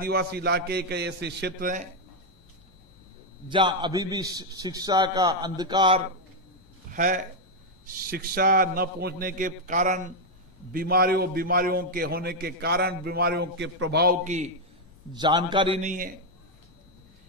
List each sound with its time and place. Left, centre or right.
0.0 s a man's voice: right
3.4 s a man's voice: centre
6.9 s a sound: centre
7.8 s a man's voice: right